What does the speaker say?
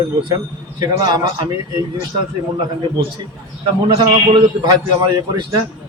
বলছেন, সেখানে আমি এই জিনিসটা হচ্ছে মুন্না খানকে বলছি। তা মুন্না খান আমাকে বলে যে ভাই তুই আমার ইয়ে করিস না।